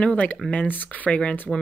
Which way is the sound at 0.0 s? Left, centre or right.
Centre.